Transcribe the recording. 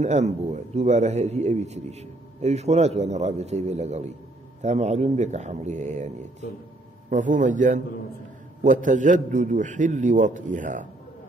ئەم بووە دووبارە هەری ئەوی تریشە، ئەویش خۆ ناتوانێت ڕابطەی بێ لەگەڵی تا معلوم بێ کە حەمڵی هەیە. مفهومە گیان؟ وتجدد حل وطئها.